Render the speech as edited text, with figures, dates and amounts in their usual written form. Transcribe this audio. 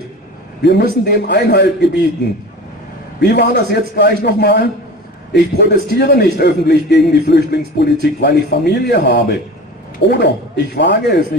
Wir müssen dem Einhalt gebieten. Wie war das jetzt gleich nochmal? Ich protestiere nicht öffentlich gegen die Flüchtlingspolitik, weil ich Familie habe. Oder ich wage es nicht.